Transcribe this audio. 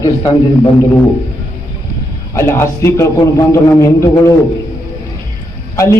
ಪಾಕಿಸ್ತಾನದಿಂದ ಬಂದರು, ಅಲ್ಲಿ ಆಸ್ತಿ ಕಳ್ಕೊಂಡು ಬಂದರು ನಮ್ಮ ಹಿಂದೂಗಳು. ಅಲ್ಲಿ.